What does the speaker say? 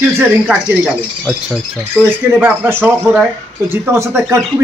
से रिंग काट के निकाले। अच्छा। तो इसके लिए भाई अपना शौक हो रहा है, तो जितना हो सकता है कट को भी।